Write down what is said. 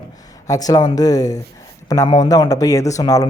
ஆக்சுவலாக வந்து இப்போ நம்ம வந்து அவன்கிட்ட போய் எது சொன்னாலும்.